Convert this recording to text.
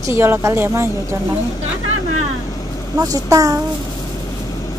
Chỉ vô là cái liền mà vô cho nó. Nó chỉ tao.